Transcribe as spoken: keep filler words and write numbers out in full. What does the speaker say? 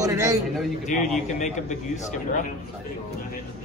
Today. Dude, you can make a Bagooska, bro.